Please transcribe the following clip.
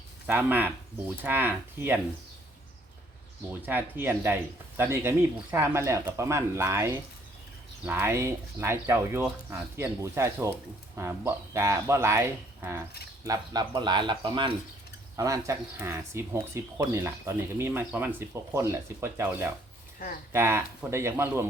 สามารถบูชาเทียน บูชาเทียนได้ตอนนี้ก็มีบูชามาแล้วก็ประมาณหลาย หลายหลายเจ้าอยู่เทียนบูชาโชค บ่กะบ่หลาย รับบ่หลายรับประมาณ จัก50-60คนนี่แหละตอนนี้ก็มีมาประมาณ10กว่าคนแหละ10กว่าเจ้าแล้ว ค่ะ กะผู้ใดอยากมาร่วม